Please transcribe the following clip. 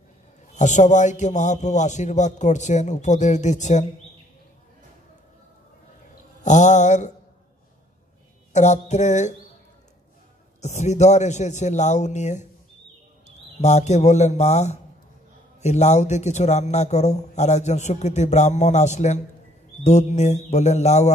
আর সবাইকে মহাপ্রভু আশীর্বাদ করছেন, উপদেশ দিচ্ছেন। আর রাত্রে শ্রীধর এসেছে লাউ নিয়ে। মাকে বললেন, মা এই লাউ দিয়ে কিছু রান্না করো। আর একজন সুকৃতি ব্রাহ্মণ আসলেন দুধ নিয়ে, বললেন লাউ।